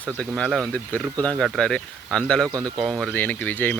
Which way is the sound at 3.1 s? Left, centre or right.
Left.